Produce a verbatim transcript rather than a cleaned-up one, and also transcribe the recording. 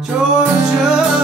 Georgia.